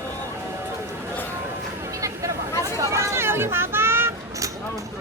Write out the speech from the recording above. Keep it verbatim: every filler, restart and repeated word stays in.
여기 봐봐.